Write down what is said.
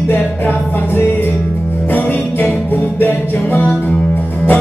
Der pra fazer, ame quem puder te amar.